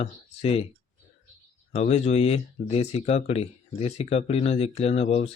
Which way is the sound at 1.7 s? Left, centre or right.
Left.